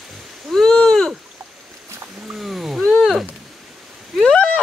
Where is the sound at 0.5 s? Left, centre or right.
Centre.